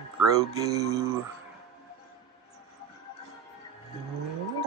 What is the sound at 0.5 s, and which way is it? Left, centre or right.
Speech, centre.